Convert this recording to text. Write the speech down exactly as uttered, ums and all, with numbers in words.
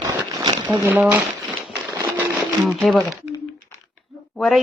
कुठं गेलं? हं, हे बघा, वरई.